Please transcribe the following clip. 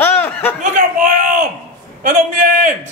Look at my arm! And on my hand!